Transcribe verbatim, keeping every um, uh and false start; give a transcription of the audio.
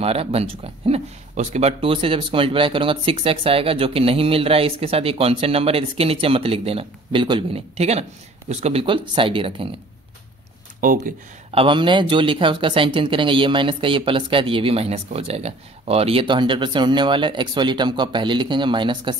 हमारा बन चुका है, है ना। उसके बाद टू से जब इसको मल्टीप्लाई करूंगा तो सिक्स एक्स आएगा, जो कि नहीं मिल रहा है इसके साथ, ये कॉन्स्टेंट नंबर है, इसके नीचे मत लिख देना बिल्कुल भी नहीं, ठीक है ना, उसको बिल्कुल साइड ही रखेंगे। ओके, अब हमने जो लिखा है उसका साइन चेंज करेंगे, ये माइनस का ये प्लस का है तो ये भी माइनस का हो जाएगा, और ये तो हंड्रेड परसेंट उड़ने वाला है। एक्स वाली टर्म को आप पहले लिखेंगे, माइनस का।